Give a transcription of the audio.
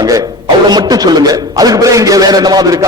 அவரை மட்டும் சொல்லுங்க. அதுக்கு பிறகு இங்க வேற என்னவாவது இருக்கா?